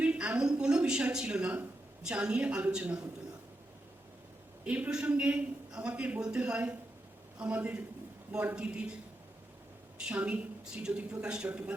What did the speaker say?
এমন কোনো বিষয় ছিল না যা নিয়ে আলোচনা হতো না। এই প্রসঙ্গে আমাকে বলতে হয়, আমাদের বড়দিদির স্বামী শ্রী জ্যোতিপ্রকাশ চট্টোপাধ্যায়।